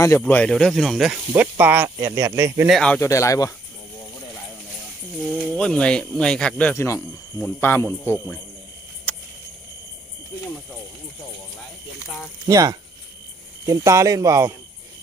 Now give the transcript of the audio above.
เรียบร้อยเดี๋ยวเด้อพี่น้องเด้อเบิดปลาแอดแลดเลยเป็นได้เอาเจ้าได้หลายบ่ บ่ได้หลายปานใดวะ โอ้ยเมื่อยเมื่อยคักเด้อพี่น้องหมุนปลาหมุนโคกเมื่อย คือยังมาเสายังมาเสาออกหลายเตรียมตา เนี่ยเต็มตาเล่นบ่เอา